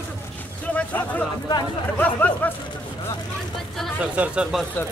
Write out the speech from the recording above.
Sir sir sir बस sir.